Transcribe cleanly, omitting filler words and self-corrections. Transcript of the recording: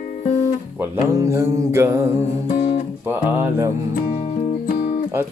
Walang hanggang paalam. At